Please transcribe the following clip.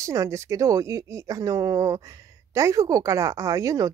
なんですけど、大富豪から湯の。